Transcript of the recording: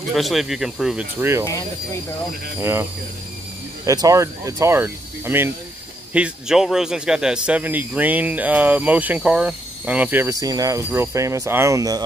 Especially if you can prove it's real. And the 3-barrel. Yeah. It's hard. It's hard. I mean, Joel Rosen's got that 70 green motion car. I don't know if you ever seen that. It was real famous. I own the